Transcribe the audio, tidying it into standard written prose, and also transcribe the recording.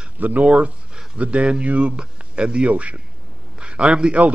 the north, the Danube, and the ocean. I am the eldest.